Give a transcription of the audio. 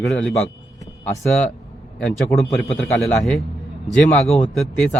अलिबाग असं यांच्याकडून परिपत्रक आलेलं आहे. जे मागं होतं तेच.